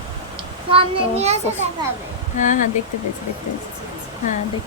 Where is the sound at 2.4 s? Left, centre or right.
Left.